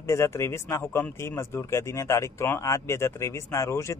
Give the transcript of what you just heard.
2023ના હુકમથી મજદૂર કેદીને તારીખ 3/8/2023ના રોજ.